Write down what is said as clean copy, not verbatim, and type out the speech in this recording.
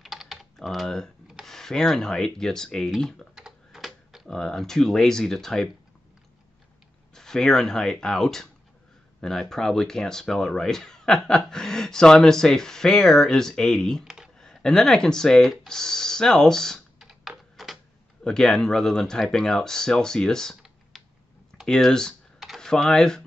Fahrenheit gets 80. I'm too lazy to type Fahrenheit out, and I probably can't spell it right. So I'm going to say fair is 80, and then I can say Cels, again, rather than typing out Celsius, is 5.